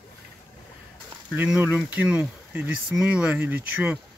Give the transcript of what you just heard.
Линолеум кинул, или смыло, или что.